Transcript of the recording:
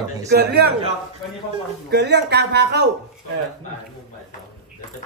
เกิดเรื่องกลางพาเข้า